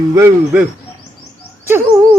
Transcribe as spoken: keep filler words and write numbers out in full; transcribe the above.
Boo, boo.